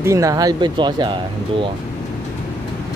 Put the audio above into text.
定的，他被抓下来很多啊。